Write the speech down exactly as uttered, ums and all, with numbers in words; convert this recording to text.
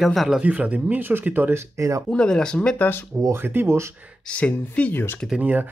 Alcanzar la cifra de mil suscriptores era una de las metas u objetivos sencillos que tenía.